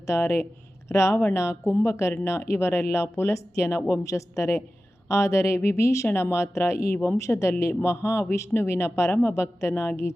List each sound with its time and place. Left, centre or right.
0.0 s speech: left